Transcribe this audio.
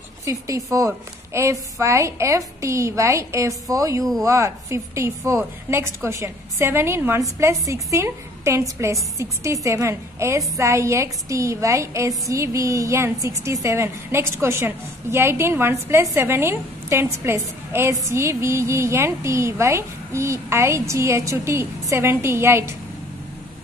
54. FIFTYFOUR 54. Next question. 7 in ones place, 6 in tens place, 67. SIXTYSEVEN 67. Next question. 8 in ones place, 7 in tens place, SEVENTYEIGHT 78.